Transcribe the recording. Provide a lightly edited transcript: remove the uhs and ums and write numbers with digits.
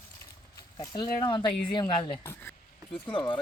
కట్టెలు చేయడం అంత ఈజీ ఏం కాదులే. చూసుకుందామా?